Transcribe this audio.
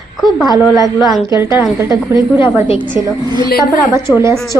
খুব ভালো লাগলো আঙ্কেলটা ঘুরে ঘুরে আবার দেখছিল। তারপর আবার চলে আসছে।